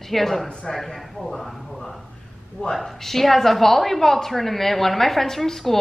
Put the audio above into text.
Hold on a second. Hold on, hold on. What? She has a volleyball tournament, one of my friends from school.